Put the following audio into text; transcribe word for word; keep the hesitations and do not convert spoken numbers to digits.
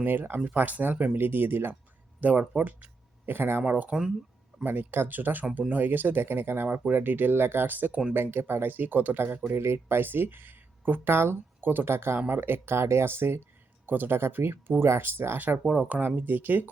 আমি personal family দিয়ে দিলাম। দেওয়ার পর এখানে আমার এখন মানে কার্যটা সম্পূর্ণ হয়ে গেছে। দেখেন এখানে আমার পুরো ডিটেল লেখা আসছে, কোন ব্যাংকে পাঠাইছি, কত টাকা করে রেট পাইছি, টোটাল কত টাকা আমার এক কার্ডে আছে, কত টাকা ফি পুরো আসছে। আসার পর ওখানে আমি দেখে।